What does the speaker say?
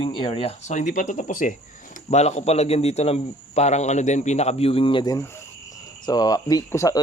Area. So hindi pa to tapos eh. Balak ko palagyan dito ng parang ano din, pinaka-viewing niya din. So update ko sa